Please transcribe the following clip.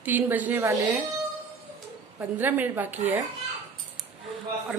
3 बजने वाले हैं, 15 मिनट बाकी है और।